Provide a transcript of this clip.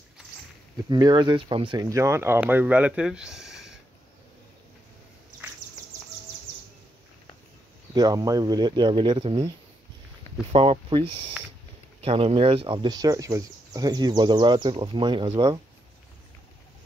The Mearses from St. John are my relatives. They are related to me. The former priest, Canon Mears of this church, was, I think he was a relative of mine as well.